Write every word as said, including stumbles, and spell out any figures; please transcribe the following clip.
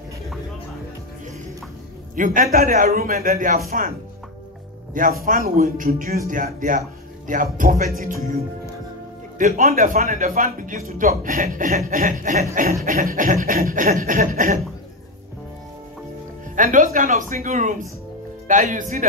You enter their room and then their fan, their fan will introduce their, their, their poverty to you. They on the fan and the fan begins to talk. And those kind of single rooms that you see the